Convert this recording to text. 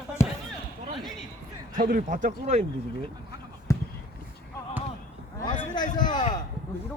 다들 바짝 쫄아 있는데 지금. 아, 수비 나이스.